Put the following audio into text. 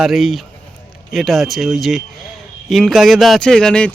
আর এই এটা আছে, ওই যে ইনকা গেদা আছে এখানে।